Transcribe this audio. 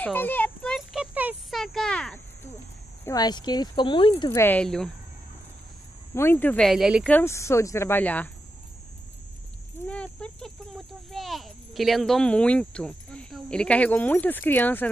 Por que tá estragado? Eu acho que ele ficou muito velho. Muito velho. Ele cansou de trabalhar. Não, por que tá muito velho? Que ele andou muito. Andou Ele carregou muitas crianças.